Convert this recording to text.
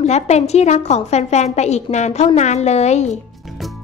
และเป็นที่รักของแฟนๆไปอีกนานเท่านานเลย